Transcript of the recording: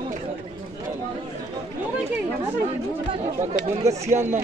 Albatta bunga siyanma.